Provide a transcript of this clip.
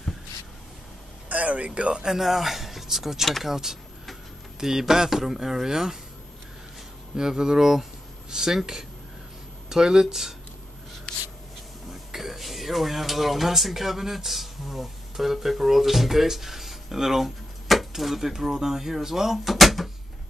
There we go. And now let's go check out the bathroom area. You have a little sink, toilet. Okay, here we have a little medicine cabinet, a little toilet paper roll just in case, a little toilet paper roll down here as well.